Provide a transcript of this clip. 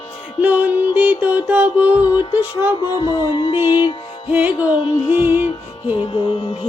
নন্দিত তব উৎসব মন্দির, হে গম্ভীর, হে গম্ভীর।